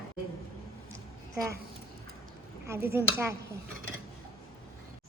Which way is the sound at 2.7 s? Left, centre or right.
Centre.